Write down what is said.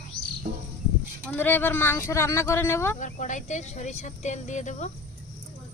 বন্ধুরা, এবার মাংস রান্না করে নেব। এবার কড়াইতে সরিষার তেল দিয়ে দেবো।